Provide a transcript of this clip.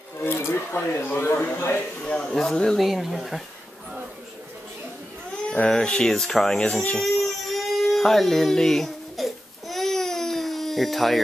Is Lily in here crying? She is crying, isn't she? Hi, Lily. You're tired.